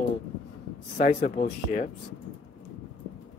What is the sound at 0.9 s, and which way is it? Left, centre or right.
Speech, left.